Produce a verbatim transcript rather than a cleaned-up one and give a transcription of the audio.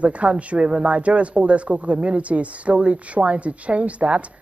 The country, Nigeria's oldest cocoa community is slowly trying to change that.